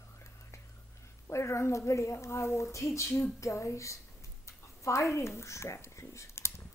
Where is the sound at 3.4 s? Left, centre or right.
Left.